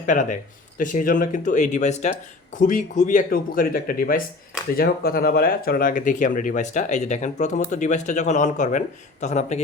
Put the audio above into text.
প্যারা দেয়। তো সেই জন্য কিন্তু এই ডিভাইসটা খুবই খুবই একটা উপকারিত একটা ডিভাইস। তো যাই হোক, কথা না বাড়ায় চলেন আগে দেখি আমরা ডিভাইসটা। এই যে দেখেন, প্রথমত ডিভাইসটা যখন অন করবেন তখন আপনাকে